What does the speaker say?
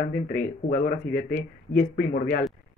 Entre jugadoras y DT y es primordial.